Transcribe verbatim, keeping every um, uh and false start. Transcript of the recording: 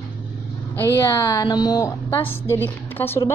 Iya, nemu tas jadi kasur.